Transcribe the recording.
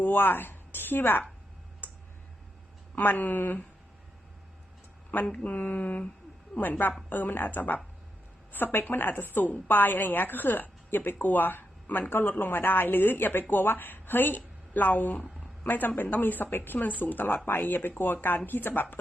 ลัวที่แบบ มันเหมือนแบบ เออ มันอาจจะแบบสเปคมันอาจจะสูงไปอะไรเงี้ย ก็คืออย่าไปกลัว มันก็ลดลงมาได้ หรืออย่าไปกลัวว่า เฮ้ย เราไม่จำเป็นต้องมีสเปคที่มันสูงตลอดไป อย่าไปกลัวการที่จะแบบ